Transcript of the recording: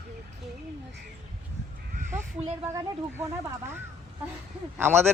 তো ফুলের বাগানে ঢুকবো না বাবা। আমাদের।